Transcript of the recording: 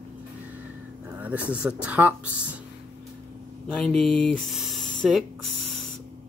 This is a Topps 96.